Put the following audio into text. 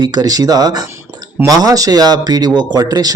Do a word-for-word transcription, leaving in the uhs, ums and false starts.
ಸ್ವೀಕರಿಸಿದ ಮಹಾಶಯ ಪಿಡಿಒ ಕೊಟ್ರೇಶ.